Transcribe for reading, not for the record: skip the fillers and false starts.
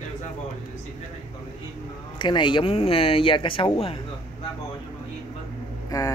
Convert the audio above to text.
Da bò thì xịn hết đấy, còn in nó. Cái này giống da cá sấu à. Đúng rồi, da bò nhưng nó in vân. À.